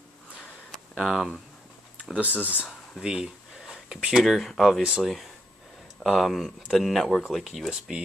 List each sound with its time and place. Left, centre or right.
0.9 s speech: centre
2.1 s speech: right
3.0 s a sound: centre
4.2 s speech: centre